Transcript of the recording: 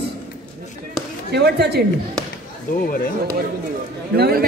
शेवटचा चेंडू. 2 ओव्हर आहे. नवीन.